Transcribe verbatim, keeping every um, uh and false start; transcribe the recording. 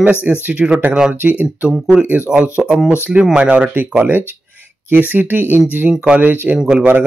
M S Institute of Technology in Tumkur is also a Muslim minority college. K C T Engineering College in Gulbarga.